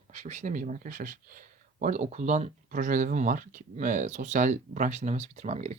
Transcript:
Başka bir şey demeyeceğim arkadaşlar. Bu arada okuldan proje ödevim var. Sosyal branş denemesi bitirmem gerekiyor.